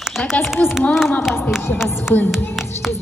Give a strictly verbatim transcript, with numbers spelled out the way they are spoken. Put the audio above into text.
Dacă a spus mama, asta e ceva sfânt, să știți.